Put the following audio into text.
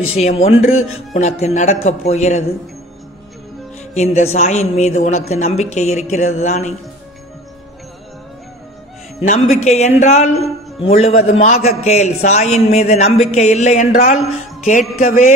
விஷயம் ஒன்று உனக்கு நடக்கப் போகிறது. இந்த சாயின் மீது உனக்கு நம்பிக்கை இருக்கிறது தானே? நம்பிக்கை என்றால் முழுவதுமாக கேள். சாயின் மீது நம்பிக்கை இல்லை என்றால் கேட்கவே